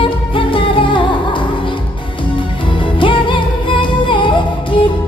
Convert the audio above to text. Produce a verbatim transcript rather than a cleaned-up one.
말아. 가면 내 눈에.